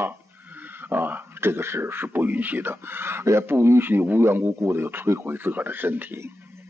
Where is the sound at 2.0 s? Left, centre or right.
Right.